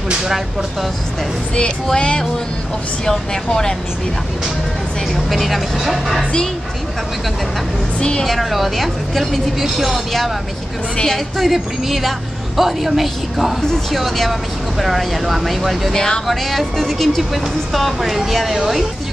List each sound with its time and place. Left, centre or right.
0.2 s speech: centre
2.0 s a woman's voice: left
5.1 s speech: centre
8.0 s a woman's voice: left
8.3 s speech: centre
15.9 s speech: centre
16.3 s speech: centre